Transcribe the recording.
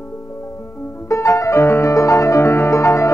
(no speech)